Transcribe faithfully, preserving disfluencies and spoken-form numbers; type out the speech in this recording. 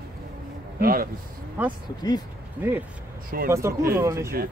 Ja, das ist Passt. Zu tief. Nee. Schon. Passt doch gut, oder nicht? Okay.